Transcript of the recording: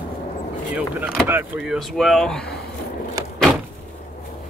Let me open up the back for you as well.